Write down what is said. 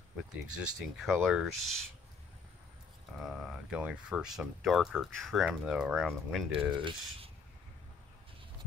with the existing colors. Going for some darker trim though around the windows.